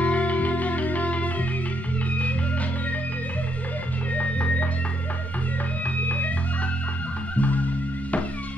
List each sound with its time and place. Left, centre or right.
0.0 s music: left
4.1 s music: left
6.0 s organ: left
7.3 s music: left